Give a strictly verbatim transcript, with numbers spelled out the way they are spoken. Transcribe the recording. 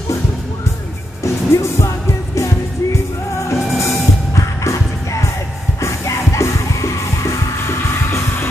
You fucking scary demon.